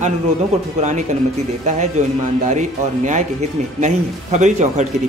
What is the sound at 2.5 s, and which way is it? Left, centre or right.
Speech, right.